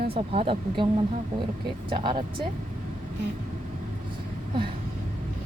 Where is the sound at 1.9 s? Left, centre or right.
Right.